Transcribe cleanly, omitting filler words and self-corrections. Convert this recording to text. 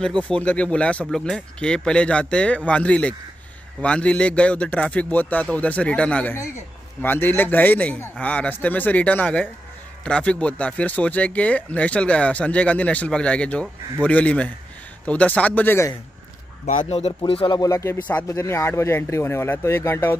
मेरे को फ़ोन करके बुलाया सब लोग ने कि पहले जाते वांद्री लेक, वांद्री लेक गए, उधर ट्रैफिक बहुत था तो उधर से रिटर्न आ गए। वांद्री लेक गए ही नहीं, हाँ रास्ते में से रिटर्न आ गए, ट्रैफिक बहुत था। फिर सोचे कि संजय गांधी नेशनल पार्क जाएंगे जो बोरीवली में है, तो उधर 7 बजे गए। बाद में उधर पुलिस वाला बोला कि अभी 7 बजे नहीं 8 बजे एंट्री होने वाला है, तो 1 घंटा।